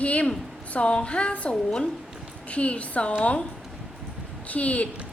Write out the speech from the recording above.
พิมพ์ 250-2-